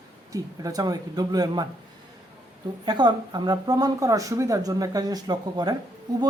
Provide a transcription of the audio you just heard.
টি। এটা হচ্ছে আমাদের কি ডব্লিউ এর মান। তো এখন আমরা প্রমাণ করার সুবিধার জন্য একটা জিনিস লক্ষ্য করেন, উভয়।